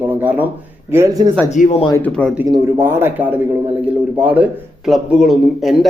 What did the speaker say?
കാരണം ഗേൾസിന് സജീവമായിട്ട് പ്രവർത്തിക്കുന്ന ഒരുപാട് അക്കാഡമികളും അല്ലെങ്കിൽ ഒരുപാട് ക്ലബ്ബുകളൊന്നും എന്റെ